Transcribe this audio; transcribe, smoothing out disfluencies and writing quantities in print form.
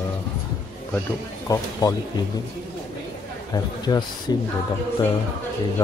Bedok Polyclinic. I've just seen the doctor.